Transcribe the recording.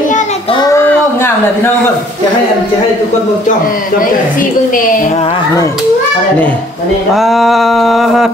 ໂອ້ ງາມເລີຍພີ່ນ້ອງເບິ່ງ ຈະໃຫ້ທຸກຄົນເບິ່ງຈອມ ຈອມໃຈ FC ເບິ່ງແດ່. ນີ້ ນີ້ ປາ